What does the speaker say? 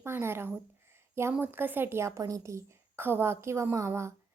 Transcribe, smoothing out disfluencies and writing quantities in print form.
पाहणार आहोत. या मोदकासाठी आपण इथे खवा किंवा मावा.